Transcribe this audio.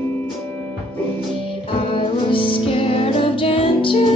I was scared of dentists.